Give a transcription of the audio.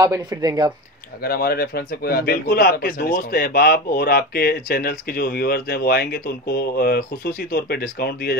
Benefit देंगे आप? अगर हमारे रेफरेंस से कोई आता है, बिल्कुल आपके दोस्त अहबाब और आपके चैनल्स के जो व्यूअर्स हैं वो आएंगे तो उनको खुसूसी तौर पे डिस्काउंट दिया।